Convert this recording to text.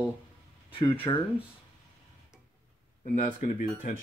Two turns, and that's going to be the tension.